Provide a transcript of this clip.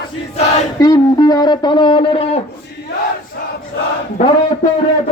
ইন্ডিয়ার দালালেরা, ভারতের।